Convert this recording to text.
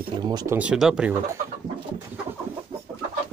Может, он сюда привык?